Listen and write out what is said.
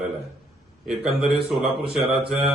आहे. एकंदरीत सोलापूर शहराच्या.